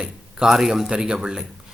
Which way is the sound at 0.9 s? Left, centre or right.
Centre.